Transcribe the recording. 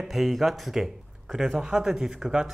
베이가 2개, 그래서 하드디스크가